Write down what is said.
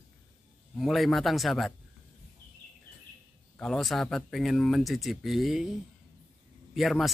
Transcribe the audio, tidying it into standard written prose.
Mulai matang sahabat. Kalau sahabat pengen mencicipi, biar Mas.